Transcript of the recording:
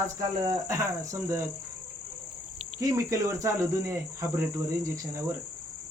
आजकाल समजा केमिकलवर चालू दुनिया आहे, हायब्रिडवर, इंजेक्शनावर.